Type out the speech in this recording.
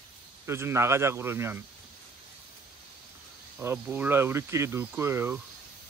요즘 나가자 그러면 아 몰라요, 우리끼리 놀 거예요.